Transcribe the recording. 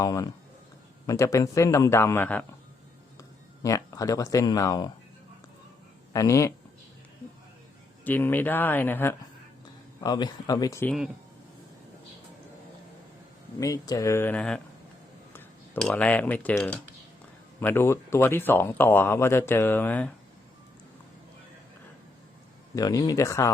มันจะเป็นเส้นดำๆอะครับ เนี่ยเขาเรียกว่าเส้นเมา อันนี้ กินไม่ได้นะฮะ เอาไปทิ้ง ไม่เจอนะฮะ ตัวแรกไม่เจอ มาดูตัวที่สองต่อครับว่าจะเจอไหม เดี๋ยวนี้มีแต่ข่าว